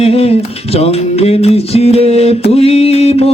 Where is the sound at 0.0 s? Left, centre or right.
Left.